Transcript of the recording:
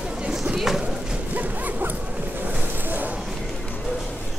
40.